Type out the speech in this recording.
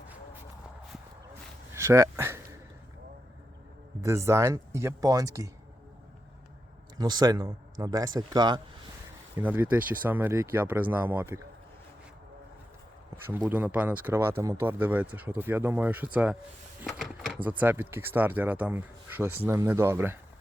Ще дизайн японський. Ну сильно, на 10К і на 2007 рік я признав мопік. В общем, буду, напевно, вскривати мотор, дивитися, що тут. Я думаю, що це зацеп від кікстартера, там щось з ним недобре.